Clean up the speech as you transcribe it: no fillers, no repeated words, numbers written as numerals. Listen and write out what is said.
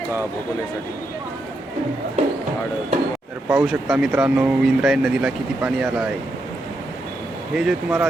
का भोगवण्यासाठी झाड. तर पाहू शकता मित्रांनो, इंद्रायणी नदीला किती पाणी आलं आहे. हे जे तुम्हाला.